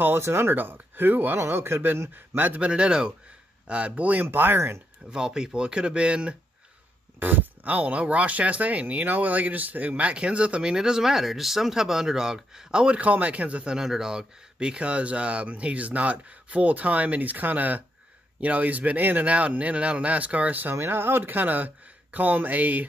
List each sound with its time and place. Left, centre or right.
0.2 s speech: right
1.4 s speech: right
2.6 s speech: right
5.1 s speech: centre
7.2 s speech: right; by 12.8 s centre
12.8 s speech: right
13.7 s speech: centre; by 20.7 s right
20.7 s speech: right